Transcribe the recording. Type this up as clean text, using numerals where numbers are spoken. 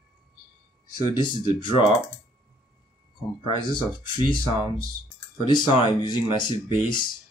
So this is the drop, comprises of three sounds. For this sound, I'm using Massive Bass.